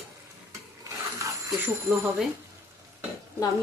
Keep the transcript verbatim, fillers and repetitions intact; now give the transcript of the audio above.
শুকনো হবে। নামিয়ে।